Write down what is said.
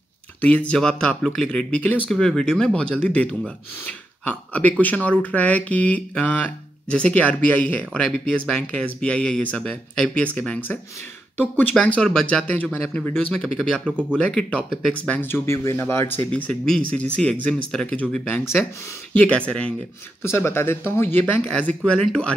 तो ये जवाब था आप लोग के लिए ग्रेड बी के लिए, उसके वीडियो मैं बहुत जल्दी दे दूंगा। हाँ, अब एक क्वेश्चन और उठ रहा है कि जैसे कि RBI है और IBPS bank है, SBI है, ये सब है, IBPS के बैंक्स है, तो कुछ बैंक्स और बच जाते हैं जो मैंने अपने वीडियोस में कभी कभी आप लोग को बोला है कि top apex banks जो भी हुए, नाबार्ड, सेबी, सिडबी, ECGC, EXIM, इस तरह के जो भी बैंक्स हैं ये कैसे रहेंगे। तो सर बता देता हूँ, ये bank as equivalent to